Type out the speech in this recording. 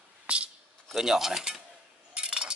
Cưa nhỏ này.